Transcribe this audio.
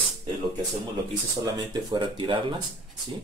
Lo que hacemos, lo que hice solamente fue retirarlas, ¿sí?